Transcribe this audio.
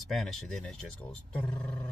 Spanish, and then it just goes.